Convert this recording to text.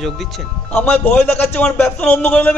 যোগ দিচ্ছেন? আমায় ভয় দেখাচ্ছে, আমার ব্যবসা বন্ধ করে দেবে।